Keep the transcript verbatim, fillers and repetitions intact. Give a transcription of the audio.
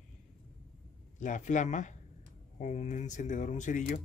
la flama o un encendedor, un cerillo.